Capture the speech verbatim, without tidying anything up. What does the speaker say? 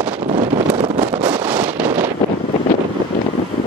(no speech)